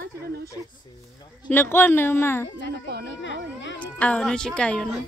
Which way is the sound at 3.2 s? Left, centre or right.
Left.